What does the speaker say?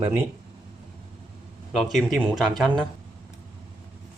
แบบนี้ ลองชิมที่หมูสามชั้นนะ